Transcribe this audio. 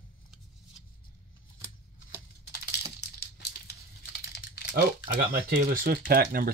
Oh, I got my Taylor Swift pack number